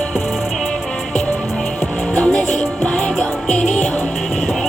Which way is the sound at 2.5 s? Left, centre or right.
Centre.